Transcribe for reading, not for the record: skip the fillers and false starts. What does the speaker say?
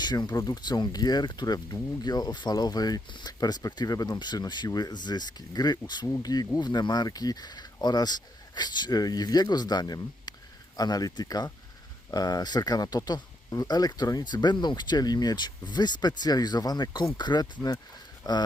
Się produkcją gier, które w długofalowej perspektywie będą przynosiły zyski. Gry, usługi, główne marki oraz jego zdaniem analityka Serkana Toto, elektronicy będą chcieli mieć wyspecjalizowane, konkretne